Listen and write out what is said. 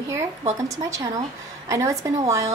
Here, welcome to my channel. I know it's been a while.